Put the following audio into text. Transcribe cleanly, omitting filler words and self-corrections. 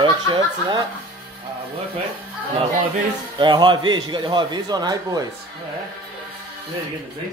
Work shirts and that? Work, mate. High vis. High vis. You got your high vis on, hey, boys? Yeah. Yeah, you get the